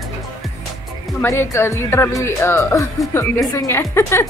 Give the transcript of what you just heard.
हमारी एक लीडर अभी मिसिंग है।